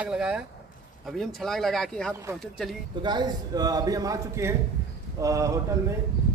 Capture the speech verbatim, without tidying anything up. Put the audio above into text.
लगाया, अभी हम छलांग लगा के यहाँ पे पहुँचे। चलिए तो गाइस अभी हम आ चुके हैं होटल में।